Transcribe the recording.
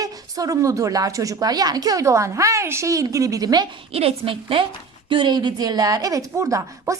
Sorumludurlar çocuklar. Yani köyde olan her şeyi ilgili birime iletmekle görevlidirler. Evet, burada basit.